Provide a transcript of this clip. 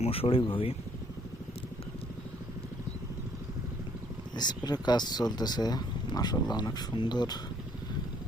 মুসুরি ভুঁই স্প্রে কাজ চলতেছে। মাশাআল্লাহ, অনেক সুন্দর।